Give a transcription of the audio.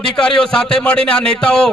અધિકારીઓ સાથે મળીને આ નેતાઓ.